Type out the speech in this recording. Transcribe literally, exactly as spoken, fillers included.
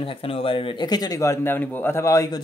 Manufacturing overhead rate एकैचोटि गरिदिँदा पनि भयो अथवा अहिलेको।